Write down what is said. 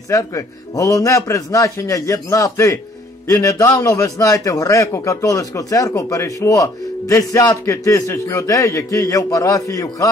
Церкви головне призначення – єднати. І недавно, ви знаєте, в греко-католицьку церкву перейшло десятки тисяч людей, які є в парафії в